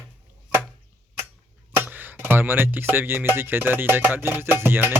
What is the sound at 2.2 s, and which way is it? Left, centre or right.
Music, right.